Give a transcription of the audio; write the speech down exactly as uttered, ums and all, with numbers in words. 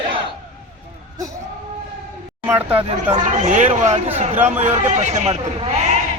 ಮಾಡ್ತಾ ಇದೆ ಅಂತ ಅಂದ್ಬಿಟ್ಟು ನೇರವಾಗಿ ಸಿದ್ದರಾಮಯ್ಯ ಅವ್ರಿಗೆ ಪ್ರಶ್ನೆ ಮಾಡ್ತೀನಿ.